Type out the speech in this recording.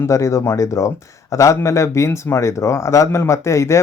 ಇದು ಮಾಡಿದರು. ಅದಾದಮೇಲೆ ಬೀನ್ಸ್ ಮಾಡಿದರು. ಅದಾದಮೇಲೆ ಮತ್ತೆ ಇದೇ.